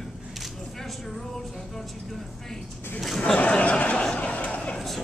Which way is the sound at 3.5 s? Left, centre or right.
Left.